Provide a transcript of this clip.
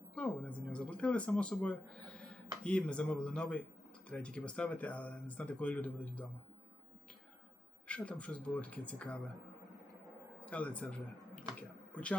Ну, вони за нього заплатили, само собою. І ми замовили новий. Треба тільки поставити, але не знати, коли люди будуть вдома. Ще там щось було таке цікаве. Але це вже таке. Почав.